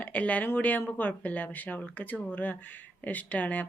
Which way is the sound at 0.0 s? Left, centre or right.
Left.